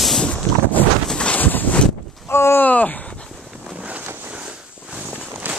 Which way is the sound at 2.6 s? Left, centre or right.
Left.